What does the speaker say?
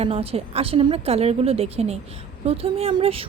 আছে। আসেন আমরা কালারগুলো দেখে নেই। প্রথমে আমরা।